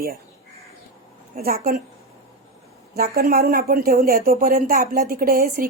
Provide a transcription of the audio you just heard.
झाकण झाकण मारून आपण ठेवून द्या. तोपर्यंत आपला तिकडे श्री.